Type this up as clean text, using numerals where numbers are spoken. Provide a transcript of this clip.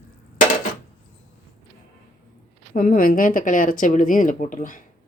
நம்ம வெங்காயம் தக்காளி அரைச்ச விழுதையும் இதில் போட்டுடலாம்.